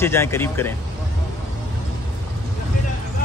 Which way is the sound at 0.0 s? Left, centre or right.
Centre.